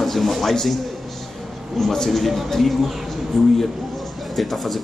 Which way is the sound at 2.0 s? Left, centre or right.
Centre.